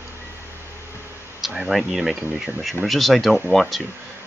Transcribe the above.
I might need to make a nutrient mushroom, which is I don't want to.